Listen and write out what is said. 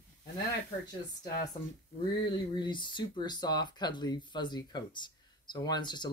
And then I purchased some really, really super soft, cuddly, fuzzy coats. So one's just a